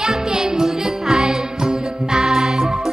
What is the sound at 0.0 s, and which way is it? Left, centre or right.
Music, centre.